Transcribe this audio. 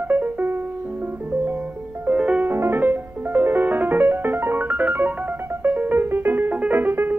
(no speech)